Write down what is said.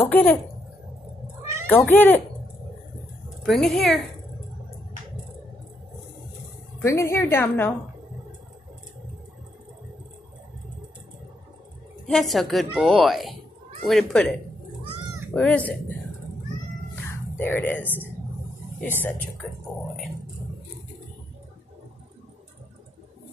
Go get it. Go get it. Bring it here. Bring it here, Domino. That's a good boy. Where'd it put it? Where is it? There it is. You're such a good boy.